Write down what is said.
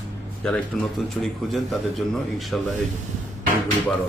যারা একটু নতুন চুড়ি খুঁজেন তাদের জন্য ইনশাল্লাহ এই যে 2 ভরি 12।